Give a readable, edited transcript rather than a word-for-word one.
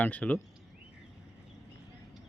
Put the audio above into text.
ఆకాంక్షలు.